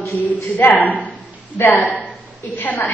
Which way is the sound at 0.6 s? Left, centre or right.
Left.